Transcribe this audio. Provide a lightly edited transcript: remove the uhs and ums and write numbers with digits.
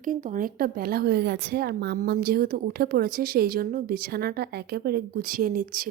কিন্তু অনেকটা বেলা হয়ে গেছে, আর মাম্মাম যেহেতু উঠে পড়েছে সেই জন্য বিছানাটা একেবারে গুছিয়ে নিচ্ছি।